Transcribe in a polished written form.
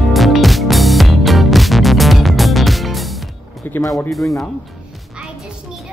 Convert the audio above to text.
Okay, Kimaya, what are you doing now? I just need to